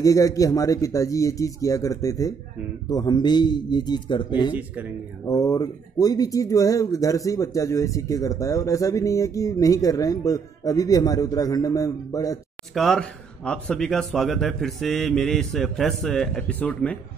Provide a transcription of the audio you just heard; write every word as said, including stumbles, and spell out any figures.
लगेगा कि हमारे पिताजी ये चीज़ किया करते थे तो हम भी ये चीज़ करते हैं, ये चीज़ करेंगे। और कोई भी चीज़ जो है घर से ही बच्चा जो है सीख के करता है। और ऐसा भी नहीं है कि नहीं कर रहे हैं, अभी भी हमारे उत्तराखंड में बड़ा। नमस्कार, आप सभी का स्वागत है फिर से मेरे इस फ्रेश एपिसोड में।